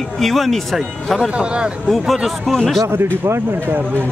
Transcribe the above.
یوه میسه خبر ته اوبه د سکو نشته. دا خو د ډیپارټمنټ کار دی.